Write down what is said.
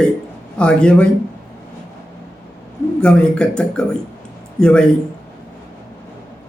ஆகியவை கவனிக்கத்தக்கவை. இவை.